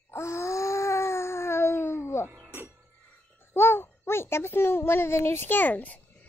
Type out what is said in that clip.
Oh. Whoa, wait, that was one of the new skins.